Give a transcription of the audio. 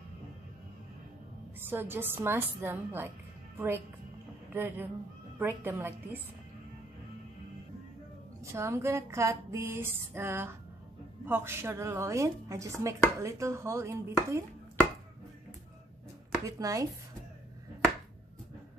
So just smash them, like break them like this. So I'm gonna cut this pork shoulder loin. I just make a little hole in between with knife.